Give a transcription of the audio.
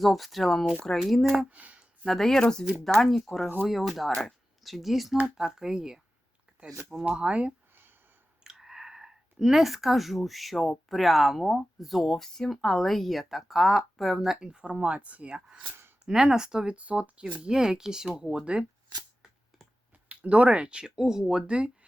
З обстрілами України, надає розвіддані, коригує удари. Чи дійсно таке є? Китай допомагає? Не скажу, що прямо зовсім, але є така певна інформація. Не на 100% є якісь угоди. До речі, угоди.